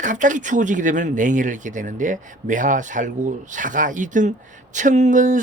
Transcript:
갑자기 추워지게 되면 냉해를 입게 되는데 매화, 살구, 사과 이 등 천근.